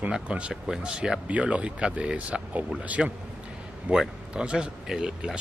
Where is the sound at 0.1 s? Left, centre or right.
Centre.